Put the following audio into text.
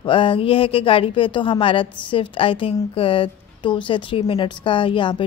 ये है कि गाड़ी पे तो हमारा सिर्फ I think 2 से 3 मिनट्स का यहाँ पे।